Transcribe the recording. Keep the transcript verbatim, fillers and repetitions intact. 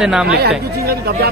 नाम लिखते हैं।